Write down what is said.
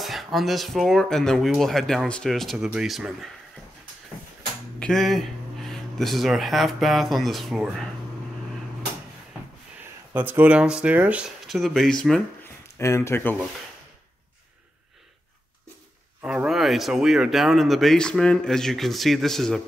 On this floor, and then we will head downstairs to the basement. Okay, this is our half bath on this floor. Let's go downstairs to the basement and take a look. All right, so we are down in the basement. As you can see, this is a